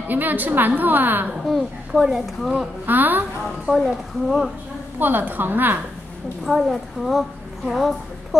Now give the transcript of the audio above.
有没有吃馒头啊？嗯，破了头。啊？破了头。破了藤啊？破了头，头。